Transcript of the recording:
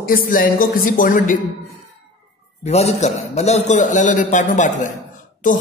इस लाइन को किसी पॉइंट में विभाजित कर रहा है, मतलब उसको अलग अलग पार्ट में बांट रहा है। तो।